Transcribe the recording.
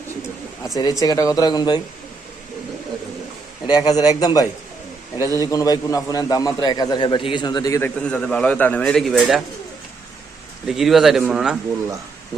আচ্ছা, এর চেকাটা কত রাখুন ভাই? এটা 1000 একদম ভাই। এটা যদি কোনো ভাই কোনো আপু নেন, দাম মাত্র 1000। হ্যাঁ ভাই, ঠিকই শুনতে ঠিকই দেখতেছেন, যাতে ভালো লাগে তার নেবেন। এটা কি ভাই? এটা গিরিবাজ আইটেম মনে হয় না? গোল্লা।